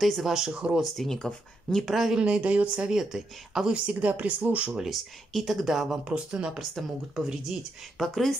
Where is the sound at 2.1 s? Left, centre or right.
Right.